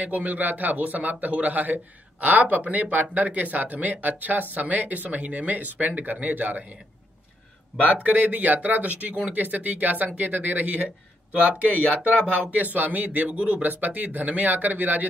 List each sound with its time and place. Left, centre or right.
0.0 s a man's voice: right
8.0 s a man's voice: right
11.6 s speech: left
12.4 s a man's voice: right